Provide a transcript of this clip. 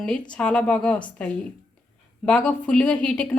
చాలా బాగా వస్తాయి. బాగా ఫుల్గా హీట్ ఎక్కిన.